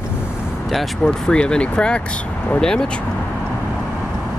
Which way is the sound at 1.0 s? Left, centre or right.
Centre.